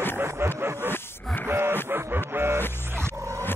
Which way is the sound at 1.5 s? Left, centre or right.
Right.